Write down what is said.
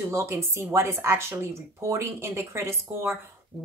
To look and see what is actually reporting in the credit score,